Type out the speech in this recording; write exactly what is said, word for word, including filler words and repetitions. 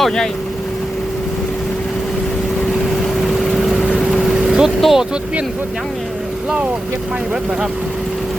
ใหญ่ สุดโต้สุดปิ้นสุดหยังนี่เล่าเฮ็ดไม่เบิดนะครับ